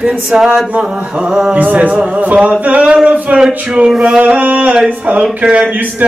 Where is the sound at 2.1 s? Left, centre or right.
Right.